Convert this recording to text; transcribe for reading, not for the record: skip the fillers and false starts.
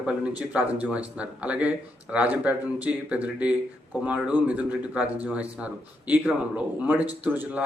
నుంచి ప్రాతినిధ్యం వహిస్తున్నారు. అలాగే రాజంపేట నుంచి పెద్దిరెడ్డి కుమారుడు మిథున్ రెడ్డి ప్రాతినిధ్యం వహిస్తున్నారు. ఈ క్రమంలో ఉమ్మడి చిత్తూరు జిల్లా